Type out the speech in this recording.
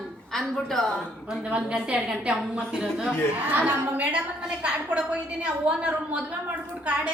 ಅಂದ್ಬಿಟ್ಟು. ಒಂದ್ ಗಂಟೆ 2 ಗಂಟೆ ಅಮ್ಮತ್ತಿರೋದು. ನಮ್ಮ ಮೇಡಮ್ ಮನೆ ಕಾರ್ಡ್ ಕೊಡಕ್ ಹೋಗಿದ್ದೀನಿ. ಆ ಓನರ್ ಮದ್ವೆ ಮಾಡ್ಬಿಟ್ಟು ಕಾರ್ಡ್.